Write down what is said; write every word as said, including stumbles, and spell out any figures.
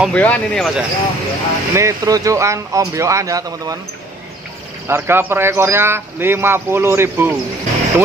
Ombyokan ini ya Mas ya. Ini trucukan ombyokan ya teman-teman. Harga per ekornya lima puluh ribu.